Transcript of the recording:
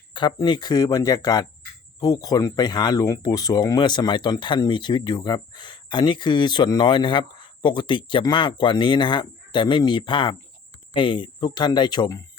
ครับนี่คือบรรยากาศผู้คนไปหาหลวงปู่สวงเมื่อสมัยตอนท่านมีชีวิตอยู่ครับ อันนี้คือส่วนน้อยนะครับ ปกติจะมากกว่านี้นะฮะแต่ไม่มีภาพ ให้ทุกท่านได้ชม